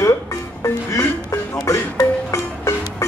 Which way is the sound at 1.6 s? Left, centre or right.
Left.